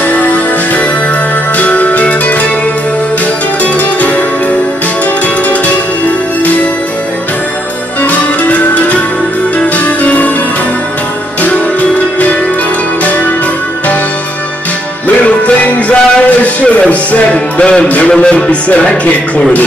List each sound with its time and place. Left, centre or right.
0.1 s music: left
9.8 s music: left
15.2 s music: left
17.8 s speech: left
18.1 s music: centre